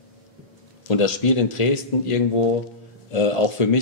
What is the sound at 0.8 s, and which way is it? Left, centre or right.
A man's voice, left.